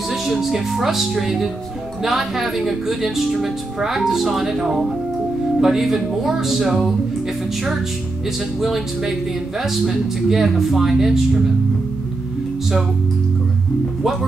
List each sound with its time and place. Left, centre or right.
0.3 s speech: centre
8.5 s speech: centre